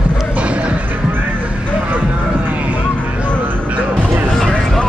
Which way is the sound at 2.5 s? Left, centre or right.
Right.